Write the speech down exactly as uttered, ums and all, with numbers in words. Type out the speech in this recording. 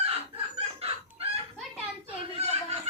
आमचे व्हिडिओ.